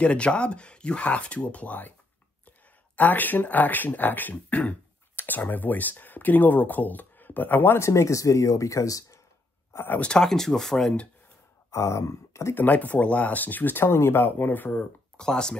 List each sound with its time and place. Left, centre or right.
0.0 s speech: left
3.0 s speech: left
7.8 s speech: left
10.0 s speech: centre
11.7 s speech: left
12.5 s speech: left
13.8 s speech: left
14.4 s speech: left
14.7 s speech: centre